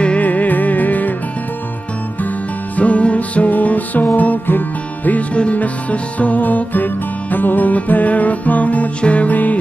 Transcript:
Soul, soul, soul cake, please good Mrs. Soul Cake, apple, a pear, a plum, a cherry.